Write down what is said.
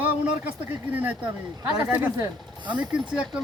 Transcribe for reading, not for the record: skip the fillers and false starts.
ওনার কাছ থেকে কিনি নাই তো আমি। কার কাছ থেকে কিনছেন? আমি কিনছি একটা।